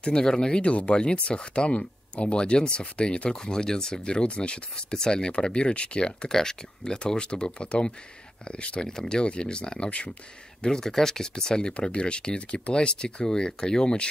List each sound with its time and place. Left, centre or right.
0.0 s speech: centre
0.6 s speech: left
8.8 s speech: centre
10.6 s speech: centre